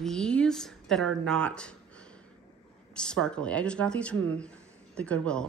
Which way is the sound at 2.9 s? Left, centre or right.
Centre.